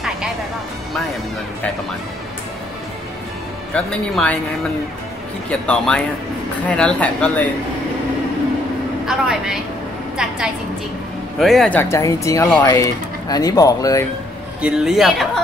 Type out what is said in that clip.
ถ่ายใกล้ไปเปล่า ไม่มันไกลประมาณนี้ ก็ไม่มีไม้ไงมันขี้เกียจต่อไม้อะแค่นั้นแหละก็เลย อร่อยไหมจากใจจริง เฮ้ยจากใจจริงๆอร่อย อันนี้บอกเลยกินเรียบ ๆนี่ถ้า